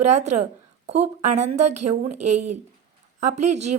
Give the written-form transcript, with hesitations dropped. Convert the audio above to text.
खूप आनंद घेऊन येईल. आपली.